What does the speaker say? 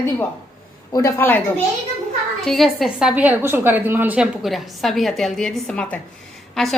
দিব, ওইটা ফালাই দাও। ঠিক আছে, সাবিহার গোসল করে দিব, এখন শ্যাম্পু করে। সাবিহা তেল দিয়ে দিছে মাথায়। আচ্ছা।